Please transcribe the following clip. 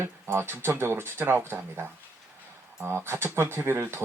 중점적으로 추진하고자 합니다. 가축분 TV를